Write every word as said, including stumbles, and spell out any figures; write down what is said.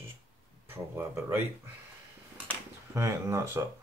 Probably about right. Right, and that's it.